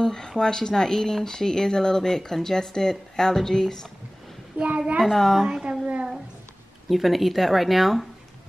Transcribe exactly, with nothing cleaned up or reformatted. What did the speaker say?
Why she's not eating, she is a little bit congested, allergies. Yeah, that's And, uh, part of those. You finna eat that right now?